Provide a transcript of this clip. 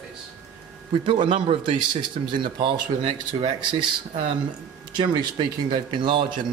We've built a number of these systems in the past with an X2 axis. Generally speaking, they've been larger than